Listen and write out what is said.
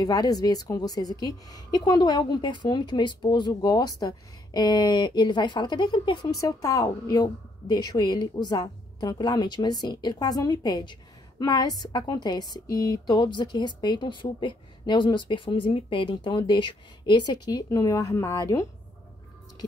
Várias vezes com vocês aqui. E quando é algum perfume que meu esposo gosta, ele vai e fala: cadê aquele perfume seu tal? E eu deixo ele usar tranquilamente. Mas assim, ele quase não me pede. Mas acontece. E todos aqui respeitam super, né, os meus perfumes e me pedem. Então eu deixo esse aqui no meu armário, que